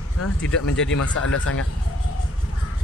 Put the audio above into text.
Tidak menjadi masalah sangat.